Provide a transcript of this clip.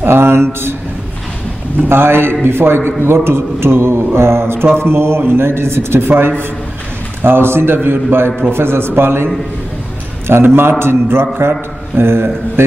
And before I got to Strathmore in 1965, I was interviewed by Professor Sparling and Martin Druckard. They